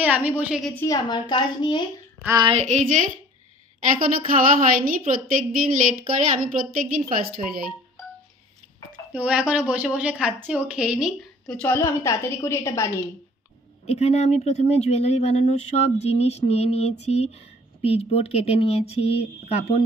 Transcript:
আমি বসে গেছি আমার কাজ নিয়ে। আর এই যে এখনো খাওয়া হয়নি, প্রত্যেক দিন লেট করে, আমি প্রত্যেক দিন ফার্স্ট হয়ে যাই। তো ও এখনো বসে বসে খাচ্ছে, ও খেয়ে নিক। তো চলো আমি তাড়াতাড়ি করে এটা বানিয়ে নিই। এখানে আমি প্রথমে জুয়েলারি বানানোর সব জিনিস নিয়ে নিয়েছি, পিচবোর্ড কেটে নিয়েছি, কাপড়।